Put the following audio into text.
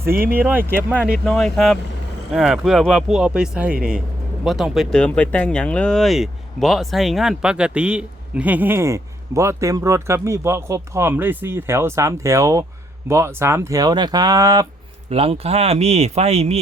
สีมีรอยเก็บมานิดหน้อยครับ เพื่อว่าผู้เอาไปใส่นี่บ่ต้องไปเติมไปแต่งหยังเลย เบาะใส่งานปกติ นี่เบาะเต็มรถครับมีเบาะครบพร้อมเลย4แถว3แถว เบาะ3แถวนะครับ หลังคามีไฟมี